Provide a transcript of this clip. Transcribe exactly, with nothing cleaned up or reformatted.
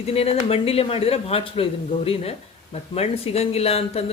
ಇದನ್ನೇನಂದ್ರೆ ಮಣ್ಣಿಲೆ ಮಾಡಿದ್ರೆ ಭಾಳ ಚಲೋ ಇದನ್ನ ಗೌರಿನ. ಮತ್ತು ಮಣ್ಣು ಸಿಗಂಗಿಲ್ಲ ಅಂತಂದ್ರೆ.